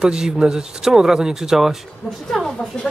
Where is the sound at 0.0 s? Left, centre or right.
Centre.